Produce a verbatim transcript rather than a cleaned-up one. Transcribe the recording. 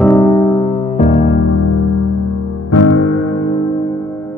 (no speech)